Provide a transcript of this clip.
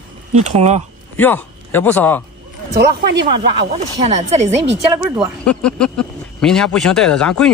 一桶了，哟，也不少。走了，换地方抓。我的天哪，这里人比接了棍多。明天不行，带着咱闺女。